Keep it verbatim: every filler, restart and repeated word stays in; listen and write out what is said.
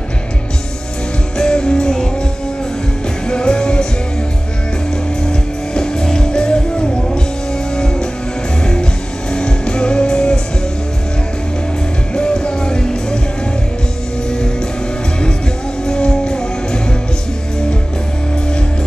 Everyone knows everything. Everyone knows everything. Nobody, nobody has got no one to go to.